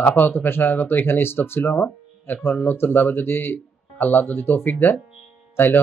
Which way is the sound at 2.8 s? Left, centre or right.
Left.